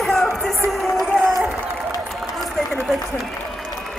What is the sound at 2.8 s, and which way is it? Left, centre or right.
Speech, centre.